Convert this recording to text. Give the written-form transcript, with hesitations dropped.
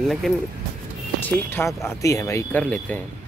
लेकिन ठीक ठाक आती है भाई, कर लेते हैं।